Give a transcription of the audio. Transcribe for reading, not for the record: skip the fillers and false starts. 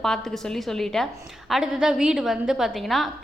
பார்த்துக்க சொல்லிட்டேன். அடுத்ததாக வீடு வந்து பார்த்திங்கன்னா.